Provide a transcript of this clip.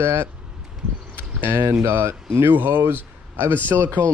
That and new hose. I have a silicone